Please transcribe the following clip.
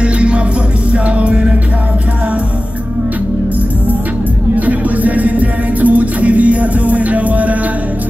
Leave my fucking show in a cop car. Shit was legendary to a TV out the window of the.